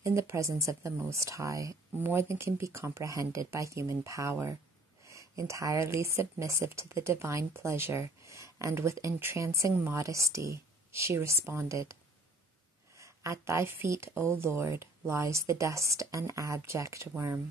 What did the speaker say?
in the presence of the Most High more than can be comprehended by human power. Entirely submissive to the divine pleasure and with entrancing modesty, she responded, "At thy feet, O Lord, lies the dust and abject worm.